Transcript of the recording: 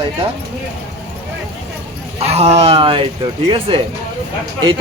এটা। তো ঠিক আছে।